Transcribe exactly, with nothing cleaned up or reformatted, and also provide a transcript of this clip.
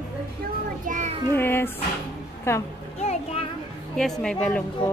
Yes. Come. Yes, may balong ko.